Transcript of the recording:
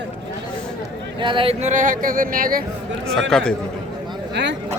500 ಹಾಕದ ಮ್ಯಾಗ. ಸಖತ್ ಐತಿ ನೋಡಿ.